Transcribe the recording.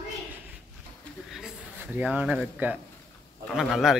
சரியான வெக்க, ஆனால் நல்லா இருக்கு.